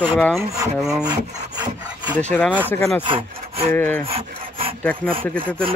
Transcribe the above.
চট্টগ্রাম এবং দেশের আনাচে কানাচে টেকনাফ থেকে তেঁতুলিয়া।